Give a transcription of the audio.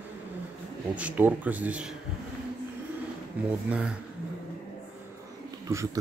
Вот шторка здесь модная. Тут уже.